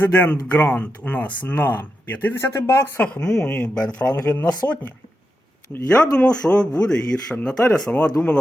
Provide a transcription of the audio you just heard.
Президент Грант у нас на 50 баксах, ну і Бен Франклін на сотні. Я думав, що буде гірше. Наталя сама думала.